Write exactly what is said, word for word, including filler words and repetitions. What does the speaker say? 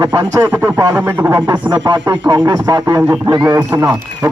Panchayat to parliament కు పంపిస్తున్న party Congress party అని చెప్పి తెలియజేస్తున్నా.